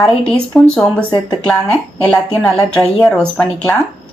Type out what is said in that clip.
அரை டீஸ்பூன் சோம்பு சேர்த்துக்கலாங்க. எல்லாத்தையும் நல்லா ட்ரையாக ரோஸ்ட் பண்ணிக்கலாம்.